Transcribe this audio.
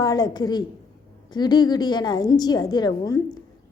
கிடுகிடு என அஞ்சி அதிரவும்.